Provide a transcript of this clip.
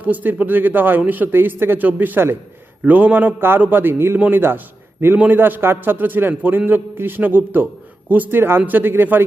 কুস্তির প্রতিযোগিতা হয় 1923 থেকে 24 সালে। লৌহমানব কার উপাধি? নীলমণি দাস। নীলমণি দাস কার ছাত্র ছিলেন? ফণীন্দ্র কৃষ্ণ গুপ্ত। কুস্তির আন্তর্জাতিক রেফারি।